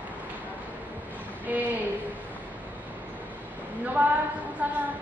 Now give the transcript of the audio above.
No va a usar la.